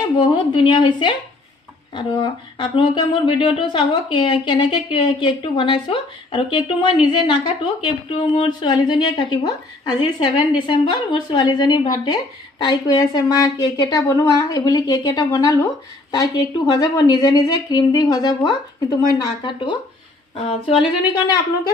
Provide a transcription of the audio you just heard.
বহুত ধুনীয়া হৈছে। আৰু আপোনালোকে মোৰ ভিডিঅ'টো চাব কেনেকৈ কেকটো বনাইছোঁ। আৰু কেকটো মই নিজে নাকাটো, কেকটো মোৰ ছোৱালীজনীয়ে কাটিব। আজি 7 ডিচেম্বৰ, মোৰ ছোৱালীজনীৰ বাৰ্থডে। তাই কৈ আছে, মা কেক এটা বনোৱা, এইবুলি কেক এটা বনালোঁ। তাই কেকটো সজাব, নিজে নিজে ক্ৰীম দি সজাব, কিন্তু মই নাকাটো। ছোৱালীজনীৰ কাৰণে আপোনালোকে।